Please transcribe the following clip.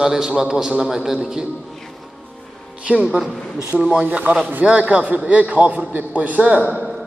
Alayhisolatu vasallam aytadiki, kim bir musulmonga qarab ya kafir, ey kofir deb qo'ysa,